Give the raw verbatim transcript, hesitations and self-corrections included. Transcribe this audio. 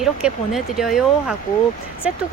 이렇게 보내드려요 하고 세트.